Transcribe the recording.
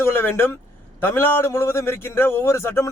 கொள்ள வேண்டும். தமிழ்நாடு முழுவதும் இருக்கின்ற ஒவ்வொரு சட்டமன்ற